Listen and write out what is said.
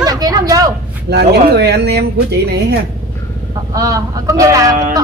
Nhà kia nó không vô. Là những người anh em của chị này ha. Cũng như là.